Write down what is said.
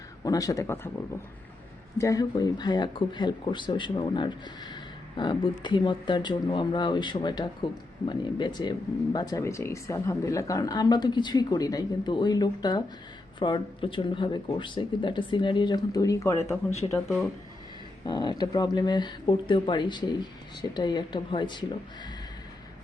ওনার সাথে কথা বলবো। যাই হোক, ওই ভাইয়া খুব হেল্প করছে ওই সময়। ওনার বুদ্ধিমত্তার জন্য আমরা ওই সময়টা খুব মানে বেঁচে গেছি আলহামদুলিল্লাহ। কারণ আমরা তো কিছুই করি নাই, কিন্তু ওই লোকটা ফ্রড প্রচণ্ডভাবে করছে। কিন্তু একটা সিনারিও যখন তৈরি করে তখন সেটা তো একটা প্রবলেমে পড়তেও পারি, সেটাই একটা ভয় ছিল।